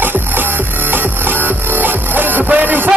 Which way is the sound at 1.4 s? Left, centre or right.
Right.